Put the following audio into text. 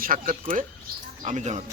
সাক্ষাৎ করে আমি জানাচ্ছি।